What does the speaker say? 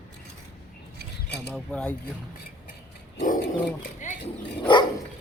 ધાબા ઉપર આવી ગયો તો.